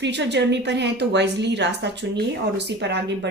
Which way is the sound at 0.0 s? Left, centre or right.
Right.